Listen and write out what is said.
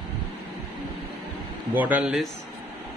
Borderless.